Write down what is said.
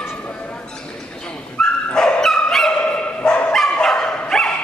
(no speech)